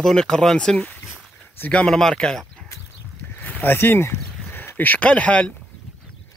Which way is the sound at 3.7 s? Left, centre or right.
Left.